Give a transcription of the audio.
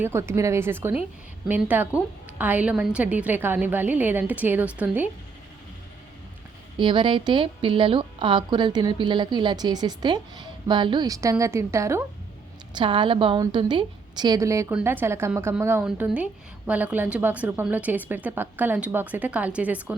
కొత్తిమీర వేసేసుకొని మెంతాకు ఆయిల్లో మంచిగా డీప్ ఫ్రై కానివ్వాలి, లేదంటే చేదు వస్తుంది. ఎవరైతే పిల్లలు ఆకుకూరలు తినే పిల్లలకు ఇలా చేసేస్తే వాళ్ళు ఇష్టంగా తింటారు, చాలా బాగుంటుంది. చేదు లేకుండా చాలా కమ్మకమ్మగా ఉంటుంది. వాళ్ళకు లంచ్ బాక్స్ రూపంలో చేసి పెడితే పక్కా లంచ్ బాక్స్ అయితే కాల్ చేసేసుకొని.